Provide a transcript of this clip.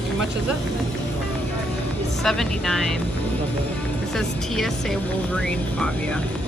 How much is it? 79. It says TSA Wolverine Fabia.